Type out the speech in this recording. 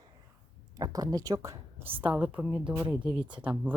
А парничок встали помідори. І дивіться, там.